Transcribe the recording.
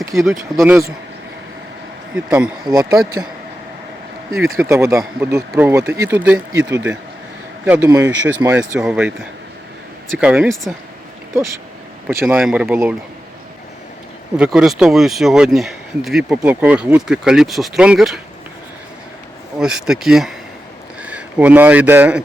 Які йдуть донизу. І там латаття і відкрита вода. Буду пробувати і туди, і туди. Я думаю, щось має з цього вийти. Цікаве місце. Тож починаємо риболовлю. Використовую сьогодні дві поплавкових вудки Calypso Stronger. Ось такі. Вона йде.